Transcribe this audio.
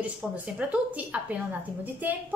Rispondo sempre a tutti appena un attimo di tempo.